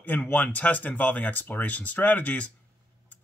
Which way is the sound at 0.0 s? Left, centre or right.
Left.